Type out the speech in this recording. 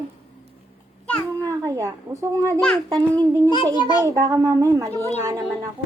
Ano nga kaya? Gusto ko nga din, eh, tanungin din niya sa iba eh. Baka mamaya mali nga naman ako.